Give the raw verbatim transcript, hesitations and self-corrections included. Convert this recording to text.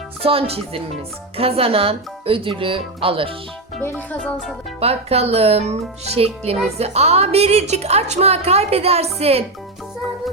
Son çizimimiz. Kazanan ödülü alır. Beni kazansa da. Bakalım şeklimizi. Aa Biricik açma, kaybedersin.